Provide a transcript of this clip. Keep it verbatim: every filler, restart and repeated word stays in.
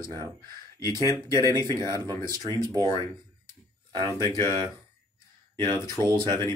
Now. You can't get anything out of him. His stream's boring. I don't think, uh, you know, the trolls have any.